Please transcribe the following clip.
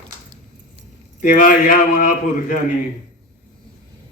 तेव्हा या महापुरुषाने.